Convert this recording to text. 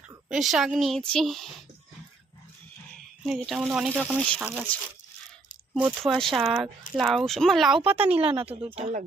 শাক নিয়েছি, যেটার মধ্যে অনেক রকমের শাক আছে, বথুয়া শাক, লাউ, মা লাউ পাতা নিলা না তো দুটো।